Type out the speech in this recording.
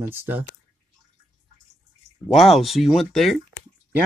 And stuff. Wow, so you went there? Yeah.